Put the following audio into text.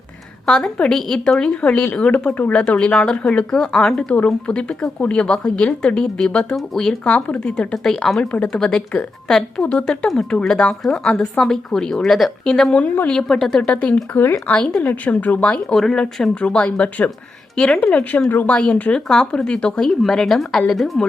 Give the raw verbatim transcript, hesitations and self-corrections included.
அதன்படி இத்தொழில்களில் ஈடுபட்டுள்ள தொழிலாளர்களுக்கு ஆண்டுதோறும் புதுப்பிக்கக்கூடிய வகையில் திடீர் விபத்து உயிர் காப்புறுதி திட்டத்தை அமல்படுத்துவதற்கு தற்போது திட்டமிட்டுள்ளதாக அந்த சபை கூறியுள்ளது. இந்த முன்மொழியப்பட்ட திட்டத்தின் கீழ் ஐந்து லட்சம் ரூபாய், ஒரு லட்சம் ரூபாய் மற்றும் இரண்டு லட்சம் ரூபாய் என்று காப்புறுதி தொகை மரணம் அல்லது.